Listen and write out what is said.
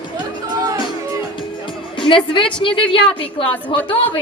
Незвичні дев'ятий клас готовий?